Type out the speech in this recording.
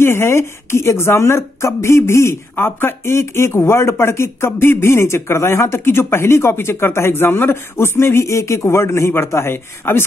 ये है कि एग्जामिनर कभी भी आपका एक एक वर्ड पढ़ के कभी भी नहीं चेक करता। यहां तक कि जो पहली कॉपी चेक करता है एग्जामिनर, उसमें भी एक एक वर्ड नहीं पढ़ता है। अब इस